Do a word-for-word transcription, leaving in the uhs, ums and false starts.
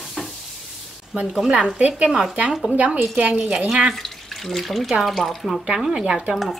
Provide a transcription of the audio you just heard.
Mình cũng làm tiếp cái màu trắng cũng giống y chang như vậy ha. Mình cũng cho bột màu trắng vào trong một.